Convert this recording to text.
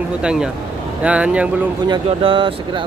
hutangnya. Dan yang belum punya jodoh segera.